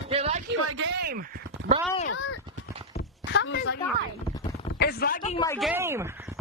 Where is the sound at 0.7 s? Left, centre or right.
Right.